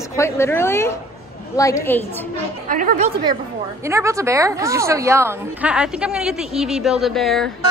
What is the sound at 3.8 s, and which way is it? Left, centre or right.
A woman's voice, centre.